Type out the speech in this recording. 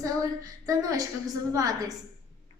Веселих таночках звиватись.